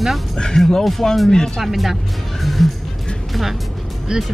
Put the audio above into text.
Da? La o foame mici. La o foame, da. Aha. Nu.